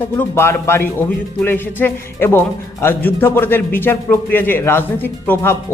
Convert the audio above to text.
সংস্থাগুলো বারবারই অভিযোগ তুলে এসেছে এবং যুদ্ধাপরাধের বিচার প্রক্রিয়া যে রাজনৈতিক প্রভাব।